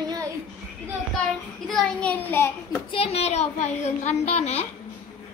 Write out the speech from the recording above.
ഇത് കഴിഞ്ഞല്ലേ ഇച്ചിരി നേരം ഓഫായി കണ്ടാണേ.